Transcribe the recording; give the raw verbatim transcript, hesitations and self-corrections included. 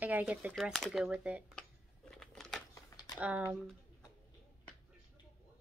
I gotta get the dress to go with it. Um.